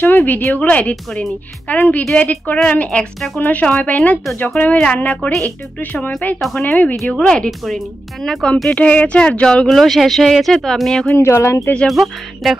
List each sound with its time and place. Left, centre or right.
0.0 s speech: left
0.6 s speech: left
7.2 s speech: centre
7.6 s speech: centre
8.7 s speech: left
9.7 s speech: centre
11.1 s speech: left
11.9 s speech: centre